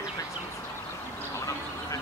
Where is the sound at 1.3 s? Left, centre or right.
Left.